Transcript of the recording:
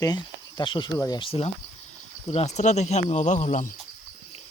তার শ্বশুর বাড়ি আসছিলাম। তো রাস্তাটা দেখে আমি অবাক হলাম।